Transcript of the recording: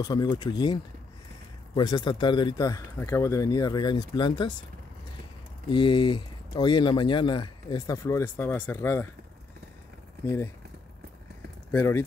Su amigo Chuyín. Pues esta tarde ahorita acabo de venir a regar mis plantas y hoy en la mañana esta flor estaba cerrada, mire, pero ahorita.